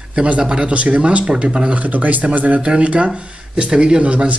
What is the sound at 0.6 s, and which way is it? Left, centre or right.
Speech, right.